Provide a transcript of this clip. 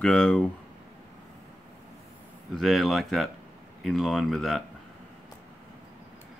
Go there like that, in line with that.